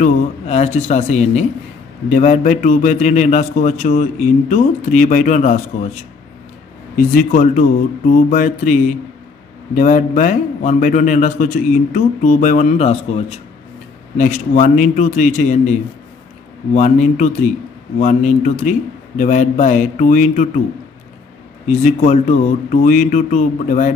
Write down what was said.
Two as it is రాసేయండి. Divide by 2 by 3 అంటే ఏం రాసుకోవచ్చు? ఇంటూ 3 బై 2 అని రాసుకోవచ్చు. Is equal to 2 by 3 divide by 1 by 2 అంటే ఏం రాసుకోవచ్చు? ఇంటూ 2 బై 1 అని రాసుకోవచ్చు. నెక్స్ట్ 1 ఇంటూ 3 చేయండి. 1 into 3, 1 into 3 divide by 2 into 2 is equal to 2 into 2 divide.